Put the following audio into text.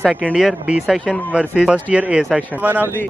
Second year B section versus first year A section. One of the